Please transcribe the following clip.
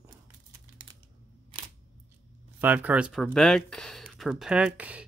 5 cards per pack.